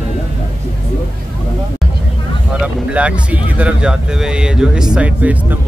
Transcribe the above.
और अब ब्लैक सी की तरफ जाते हुए ये जो इस साइड पे इस्तांबुल।